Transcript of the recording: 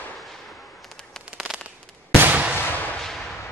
(no speech)